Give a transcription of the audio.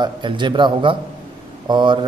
Algebra होगा और।